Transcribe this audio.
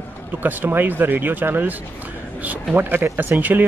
To customize the radio channels. So what essentially